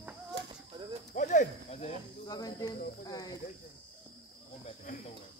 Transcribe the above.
17-8.